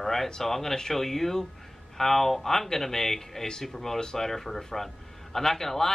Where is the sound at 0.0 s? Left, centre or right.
Centre.